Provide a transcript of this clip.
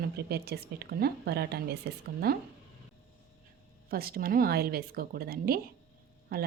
మనం ప్రిపేర్ చేసి పెట్టుకున్న పరాటాను వేసేసుకుందాం. ఫస్ట్ మనం ఆయిల్ వేసుకోకూడదండి. అలా.